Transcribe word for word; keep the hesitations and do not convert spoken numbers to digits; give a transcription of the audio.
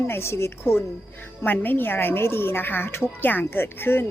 ในชีวิตคุณ มันไม่มีอะไรไม่ดีนะคะ ทุกอย่างเกิดขึ้น